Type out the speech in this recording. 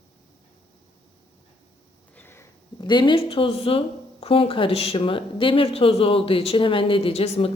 Demir tozu kum karışımı. Demir tozu olduğu için hemen ne diyeceğiz?